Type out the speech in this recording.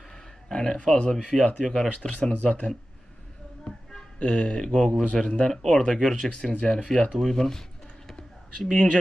Yani fazla bir fiyatı yok, araştırırsanız zaten Google üzerinden orada göreceksiniz yani fiyatı uygun. Şimdi bir.